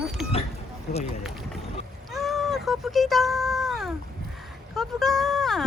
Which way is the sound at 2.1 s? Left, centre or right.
Centre.